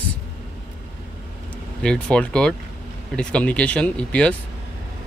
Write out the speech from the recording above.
Read fault code. It is communication EPS.